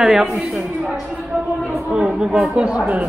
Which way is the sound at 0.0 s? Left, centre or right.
Centre.